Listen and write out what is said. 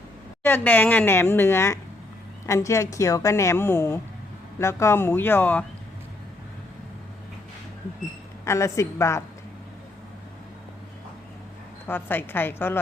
เชือกแดงอะแหนมเนื้อ อันเชือกเขียวก็แหนมหมู แล้วก็หมูยอ อันละ10 บาท ทอดใส่ไข่ก็อร่อย